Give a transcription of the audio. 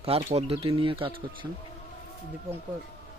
কার পদ্ধতি নিয়ে কাজ করছেন? দীপঙ্কর।